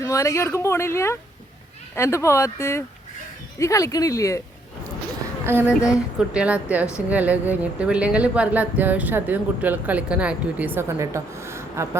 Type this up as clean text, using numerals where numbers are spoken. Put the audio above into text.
മോനൊക്കെ എവിടേക്കും പോണില്ല? എന്താ പോവാത്ത്? ഈ കളിക്കണില്ലേ? അങ്ങനെ കുട്ടികൾ അത്യാവശ്യം കളിയൊക്കെ കഴിഞ്ഞിട്ട് വെള്ളിയങ്കല്ല് പാർക്കിൽ അത്യാവശ്യം അധികം കുട്ടികൾക്ക് കളിക്കാൻ ആക്ടിവിറ്റീസൊക്കെ ഉണ്ട് കേട്ടോ. അപ്പോൾ.